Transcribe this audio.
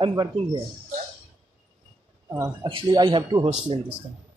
I'm working here. Actually, I have two hostels in this country.